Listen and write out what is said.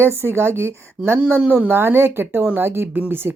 ಶ್ರೇಯಸ್ಸಿಗಾಗಿ ನನ್ನನ್ನು ನಾನೇ ಕೆಟ್ಟವನಾಗಿ ಬಿಂಬಿಸಿ.